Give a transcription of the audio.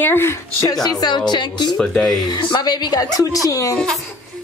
Because she's so chunky. For days. My baby got two chins.